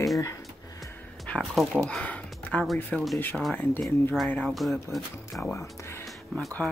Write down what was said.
There, hot cocoa. I refilled this, y'all, and didn't dry it out good, but oh well. My